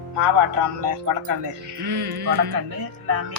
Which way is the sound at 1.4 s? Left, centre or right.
Right.